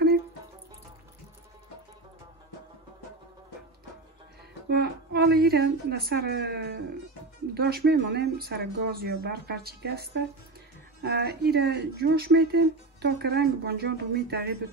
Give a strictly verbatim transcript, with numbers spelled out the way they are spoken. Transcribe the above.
و حالا ایره در سر داش می‌مانیم، سر گاز یا برق هرچی که هسته، ایره جوش میتیم تا که رنگ بانجان رومی تغییر.